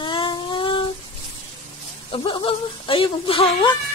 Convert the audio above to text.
Aba, aba, aba. Ayaw magpahawak.